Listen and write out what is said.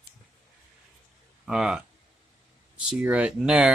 Alright, see right in there.